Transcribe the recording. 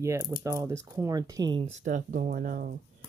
Yet with all this quarantine stuff going on.